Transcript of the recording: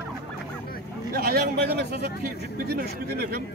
Ayaǵın baylamay salsaq, júrip kete me, ushıp kete me, kim?